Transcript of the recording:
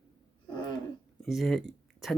응. 이제.